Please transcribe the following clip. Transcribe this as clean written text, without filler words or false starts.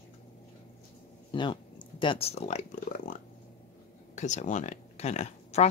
No, that's the light blue I want, because I want it kind of